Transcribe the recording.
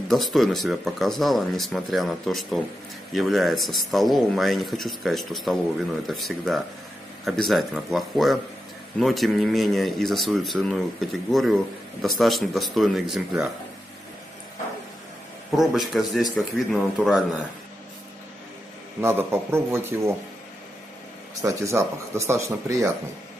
Достойно себя показала, несмотря на то, что является столовым. А я не хочу сказать, что столовое вино это всегда обязательно плохое, но тем не менее и за свою ценовую категорию достаточно достойный экземпляр. Пробочка здесь, как видно, натуральная. Надо попробовать его. Кстати, запах достаточно приятный.